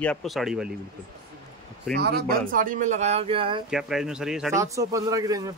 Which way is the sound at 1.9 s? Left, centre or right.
Right.